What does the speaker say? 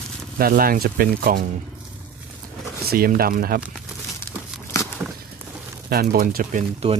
ด้านล่างจะเป็นกล่อง สีดำนะครับ ด้านบนจะเป็นตัว